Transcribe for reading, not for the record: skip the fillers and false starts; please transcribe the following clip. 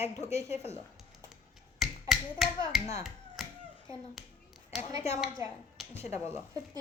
এক ঢোকেই খেয়ে ফেললো। আর খেতে পারবো? না। কেন? অনেক এখন কেমন মজা। সেটা বলো। সত্যি।